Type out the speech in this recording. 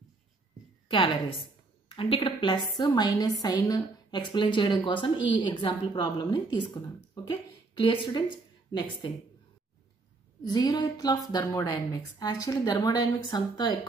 Calories. అంటే ఇక్కడ plus minus sign explain చేయడం కోసం ఈ ఎగ్జాంపుల్ ప్రాబ్లమ్ని తీసుకున్నాను. Okay, clear students? Next thing, zeroth law of thermodynamics. Actually thermodynamics అంతా.